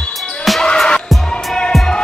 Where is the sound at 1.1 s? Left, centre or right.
Centre.